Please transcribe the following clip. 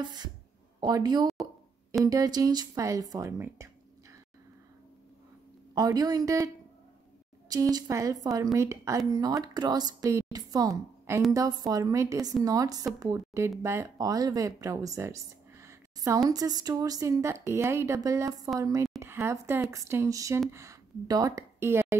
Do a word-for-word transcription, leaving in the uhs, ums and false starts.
F Audio Interchange File Format. Audio Interchange File Format are not cross-platform and the format is not supported by all web browsers. Sounds stored in the A I F F format have the extension .A I.